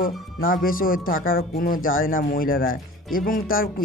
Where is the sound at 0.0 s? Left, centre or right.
Left.